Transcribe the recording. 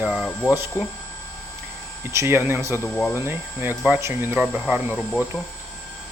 Воску. І чи я ним задоволений. Ну, як бачимо, він робить гарну роботу.